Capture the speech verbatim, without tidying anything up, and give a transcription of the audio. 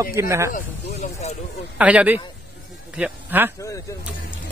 กินนะฮะ อ่ะขยับดิ ขยับฮะ